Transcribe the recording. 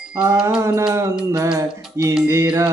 Ananda Indira.